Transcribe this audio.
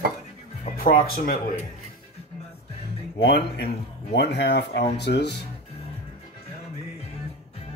Approximately 1 1/2 ounces.